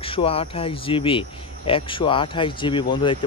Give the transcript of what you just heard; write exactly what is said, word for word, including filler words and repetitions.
একশো আঠাশ জিবি, একশো আঠাশ জিবি বন্ধু দেখতে।